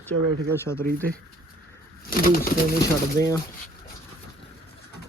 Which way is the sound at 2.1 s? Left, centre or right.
Left.